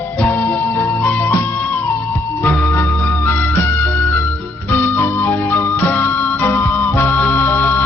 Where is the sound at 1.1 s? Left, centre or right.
Left.